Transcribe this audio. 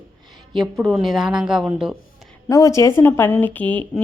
ఎప్పుడూ నిదానంగా ఉండు. నువ్వు చేసిన పనికి.